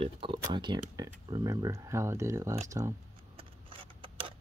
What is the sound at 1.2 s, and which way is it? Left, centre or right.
Speech, centre.